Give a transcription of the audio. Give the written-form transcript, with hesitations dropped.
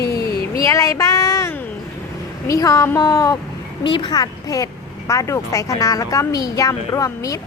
มีอะไรบ้าง มีห่อหมก มีผัดเผ็ดปลาดุกใส่คะน้าแล้วก็มียำรวมมิตร